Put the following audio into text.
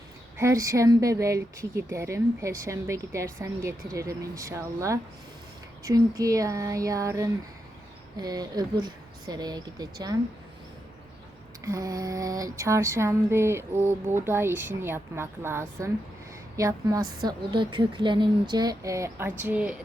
Perşembe belki giderim. Perşembe gidersem getiririm inşallah. Çünkü yarın öbür seraya gideceğim. Çarşamba o buğday işini yapmak lazım. Yapmazsa o da köklenince acı.